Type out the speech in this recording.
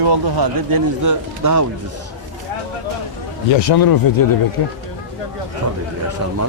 Olduğu halde denizde daha ucuz. Yaşanır mı Fethiye'de peki? Tabii yaşanmaz.